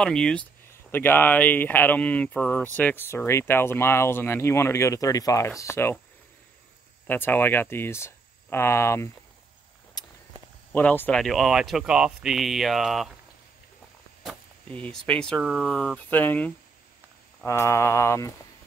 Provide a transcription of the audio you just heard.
Them used. The guy had them for 6,000 or 8,000 miles, and then he wanted to go to 35s, so that's how I got these. What else did I do? Oh, I took off the spacer thing.